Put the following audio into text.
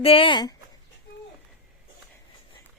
Де?